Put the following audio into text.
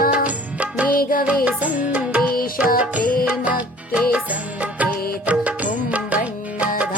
ಮೇಘವೇ ಸಂದೇಶ, ಪ್ರೇಮಕ್ಕೆ ಸಂಕೇತ, ಹೊಂಬಣ್ಣದ.